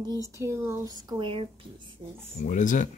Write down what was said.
These two little square pieces. What is it?